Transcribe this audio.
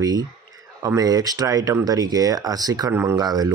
અમે extra item તરીકે આ શ્રીખંડ મંગાવેલું.